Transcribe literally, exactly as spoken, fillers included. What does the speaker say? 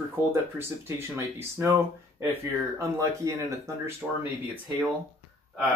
Cold, that precipitation might be snow. If you're unlucky and in a thunderstorm, maybe it's hail. Uh,